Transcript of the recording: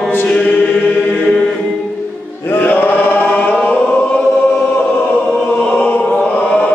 Ci, ja.